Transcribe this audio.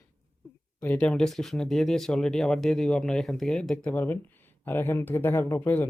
তো এটা আমি ডেসক্রিপশনে দিয়ে দিয়েছি অলরেডি, আবার দিয়ে দিব, আপনারা এখান থেকে দেখতে পারবেন। আর এখান থেকে দেখার কোনো প্রয়োজন।